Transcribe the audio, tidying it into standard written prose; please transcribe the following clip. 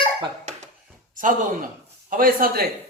Bak. Sal balonu. Havaya sal direkt.